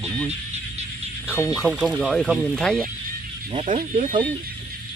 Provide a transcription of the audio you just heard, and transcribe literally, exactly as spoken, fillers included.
Không không không gọi không nhìn thấy á. Nè tứ đứa thúng.